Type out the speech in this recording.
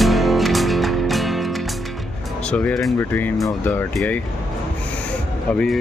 So we are in between of the TI. अभी।